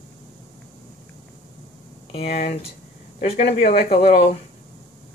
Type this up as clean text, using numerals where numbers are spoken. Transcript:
And there's going to be like a little